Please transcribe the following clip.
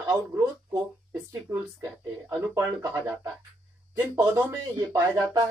Outgrowth को stipules कहते हैं, अनुपर्ण कहा जाता है। जिन पौधों में ये पाया जाता है।